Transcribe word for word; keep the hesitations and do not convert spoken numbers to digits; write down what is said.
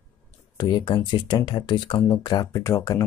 तो ये कंसिस्टेंट है, तो इसका हम लोग ग्राफ पे ड्रॉ करना।